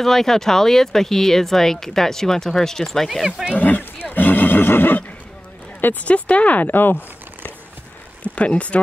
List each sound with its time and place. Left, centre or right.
0.0 s speech: centre
3.3 s speech: centre
3.5 s neigh: left
5.8 s speech: left
6.0 s speech: left
8.2 s speech: left